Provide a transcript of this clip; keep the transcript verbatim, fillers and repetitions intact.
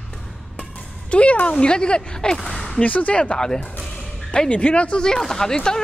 对呀，你看这个，哎，你是这样打的，哎，你平常是这样打的，当然。